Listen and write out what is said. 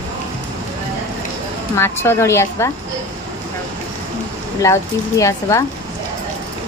ମାଛ ଧଡ଼ି ଆସବା, ବ୍ଲାଉଜ ପିସ୍ ବି ଆସବା।